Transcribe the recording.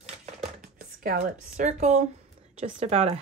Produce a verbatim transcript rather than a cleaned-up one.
Scallop circle, just about a